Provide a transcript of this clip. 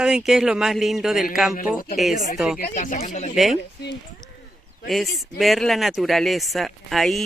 ¿Saben qué es lo más lindo del campo? Esto. ¿Ven? Es ver la naturaleza. Ahí.